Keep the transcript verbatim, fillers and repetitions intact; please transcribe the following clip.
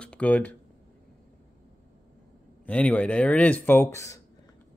Good. Anyway, there it is, folks.